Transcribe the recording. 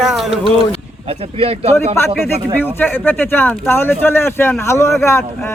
আচ্ছা প্রিয়া, একটু যদি প্রাকৃতিক ভিউ পেতে চান তাহলে চলে আসেন হালুয়াঘাট।